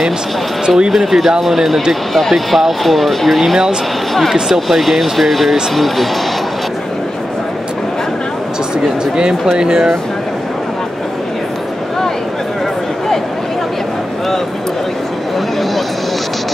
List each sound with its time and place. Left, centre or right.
0.7 s speech: right
0.9 s speech: centre
9.6 s speech: right